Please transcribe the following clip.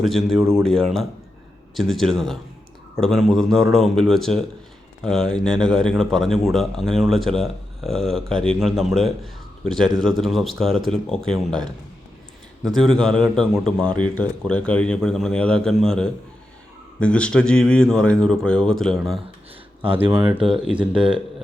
ഒരു ചിന്തയോടു കൂടിയാണ് ചിന്തിച്ചിരുന്നത്. അവിടെ പിന്നെ മുതിർന്നവരുടെ മുമ്പിൽ വെച്ച് ഇന്ന ഇന്ന കാര്യങ്ങൾ പറഞ്ഞുകൂടാ, അങ്ങനെയുള്ള ചില കാര്യങ്ങൾ നമ്മുടെ ഒരു ചരിത്രത്തിലും സംസ്കാരത്തിലും ഒക്കെ ഉണ്ടായിരുന്നു. ഇന്നത്തെ ഒരു കാലഘട്ടം അങ്ങോട്ട് മാറിയിട്ട് കുറേ കഴിഞ്ഞപ്പോൾ നമ്മുടെ നേതാക്കന്മാർ നികൃഷ്ടജീവി എന്ന് പറയുന്നൊരു പ്രയോഗത്തിലാണ് ആദ്യമായിട്ട് ഇതിന്റെ.